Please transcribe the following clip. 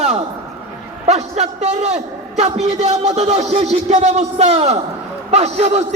পাশ্চাত্যের চাপিয়ে দেওয়া মতাদর্শের শিক্ষা ব্যবস্থা, পার্শ্ববর্তী।